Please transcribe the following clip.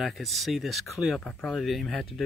I could see this clip. I probably didn't even have to do